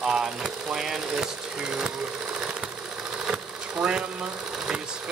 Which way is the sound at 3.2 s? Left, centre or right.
Centre.